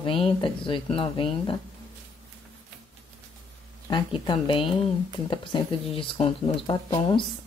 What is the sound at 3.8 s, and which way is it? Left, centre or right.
Speech, centre.